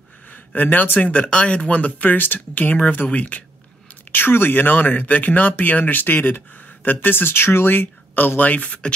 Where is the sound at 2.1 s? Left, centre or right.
Left.